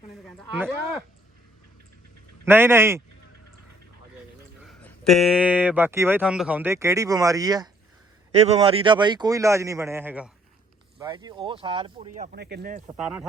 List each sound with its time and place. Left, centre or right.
0.5 s speech: centre
2.4 s a man's voice: centre
4.6 s a man's voice: centre; by 12.8 s right